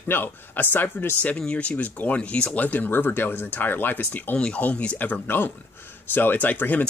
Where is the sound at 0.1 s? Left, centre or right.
Left.